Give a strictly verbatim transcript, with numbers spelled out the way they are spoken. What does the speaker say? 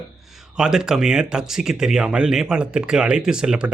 அதற்கமைய தக்சிக்கு தெரியாமல் நேபாளத்திற்கு அழைத்து செல்லப்பட்ட.